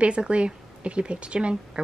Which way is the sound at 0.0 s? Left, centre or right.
Right.